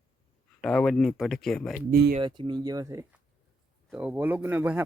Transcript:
ટાવરની પડખે ભાઈ દી અથમી ગયો છે. તો બોલો ને ભાઈ.